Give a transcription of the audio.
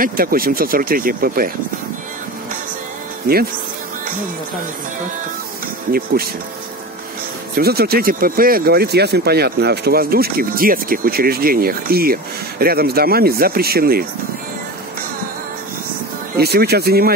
Знаете такой 743 ПП? Нет? Ну, не в курсе. 743 ПП говорит ясно и понятно, что воздушки в детских учреждениях и рядом с домами запрещены. Если вы сейчас занимаетесь